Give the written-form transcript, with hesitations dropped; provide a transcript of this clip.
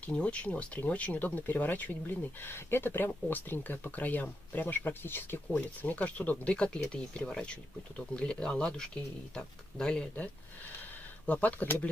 Не очень острые, не очень удобно переворачивать блины. Это прям остренькое по краям, прям аж практически колется. Мне кажется, удобно. Да и котлеты ей переворачивать будет удобно, для оладушки и так далее, да. Лопатка для блинов.